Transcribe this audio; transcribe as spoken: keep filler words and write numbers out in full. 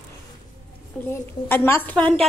आज मास्क पहन के।